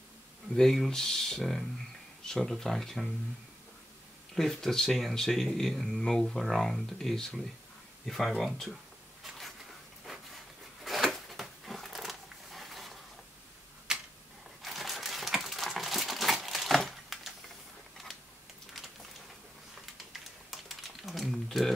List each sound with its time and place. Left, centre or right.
0.6 s speech: centre
4.4 s speech: centre
10.0 s a sound: centre
14.6 s typewriter: centre
20.1 s typing: centre